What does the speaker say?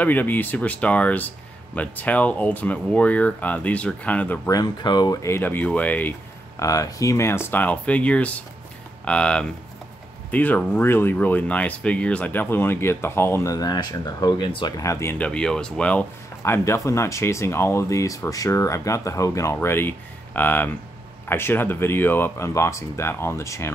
WWE Superstars Mattel Ultimate Warrior. These are kind of the Remco AWA He-Man style figures. These are really, really nice figures. I definitely want to get the Hall and the Nash and the Hogan so I can have the NWO as well. I'm definitely not chasing all of these for sure. I've got the Hogan already. I should have the video up unboxing that on the channel.